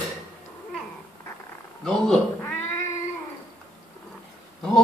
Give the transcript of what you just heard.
Ne oldu?